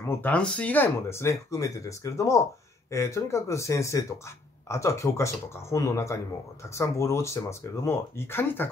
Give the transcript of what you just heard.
もうダンス以外もですね、含めてですけれども、とにかく先生とか、あとは教科書とか本の中にもたくさんボール落ちてますけれども、いかにたく